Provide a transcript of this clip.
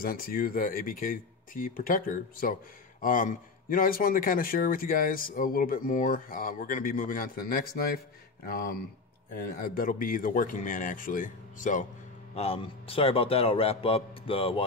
Present to you the ABKT Protector. So, you know, I just wanted to kind of share with you guys a little bit more. We're going to be moving on to the next knife, and that'll be the Working Man, actually. So, sorry about that. I'll wrap up the